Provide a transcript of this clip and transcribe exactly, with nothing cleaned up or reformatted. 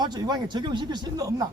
육 항에 적용시킬 수 있나 없나?